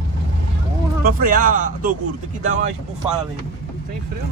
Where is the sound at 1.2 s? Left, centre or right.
Right.